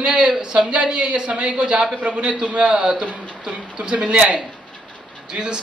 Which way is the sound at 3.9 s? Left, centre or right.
Right.